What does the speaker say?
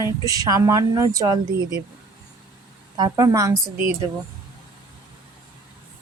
একটু সামান্য জল দিয়ে দেব, তারপর মাংস দিয়ে দেবো।